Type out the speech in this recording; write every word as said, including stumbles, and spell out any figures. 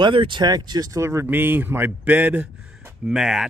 WeatherTech just delivered me my bed mat.